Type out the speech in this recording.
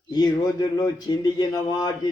ఈ రోజుల్లో చినిగిన వాటి.